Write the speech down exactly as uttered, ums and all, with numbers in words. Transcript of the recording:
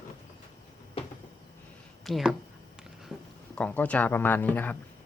นี่ครับ กล่องก็จะประมาณนี้นะครับ